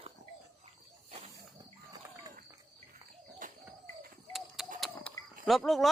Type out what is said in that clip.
หลบลูกหลบ